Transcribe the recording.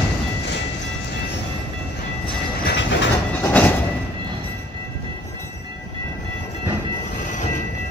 (no speech)